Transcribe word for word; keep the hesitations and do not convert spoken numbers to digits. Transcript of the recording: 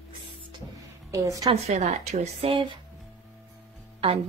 Next is transfer that to a sieve and